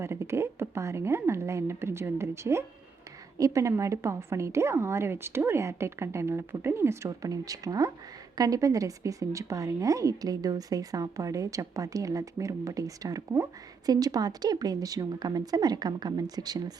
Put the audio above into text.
வரதுக்கு. இப்போ பாருங்கள், நல்லா எண்ணெய் பிரிஞ்சு வந்துருச்சு. இப்போ நம்ம அடுப்பு ஆஃப் பண்ணிவிட்டு ஆற வச்சுட்டு ஒரு ஏர்டைட் கண்டெய்னரில் போட்டு நீங்கள் ஸ்டோர் பண்ணி வச்சுக்கலாம். கண்டிப்பாக இந்த ரெசிபி செஞ்சு பாருங்கள். இட்லி, தோசை, சாப்பாடு, சப்பாத்தி எல்லாத்துக்குமே ரொம்ப டேஸ்ட்டாக இருக்கும். செஞ்சு பார்த்துட்டு எப்படி இருந்துச்சுன்னு உங்கள் கமெண்ட்ஸை மறக்காமல் கமெண்ட் செக்ஷனில்.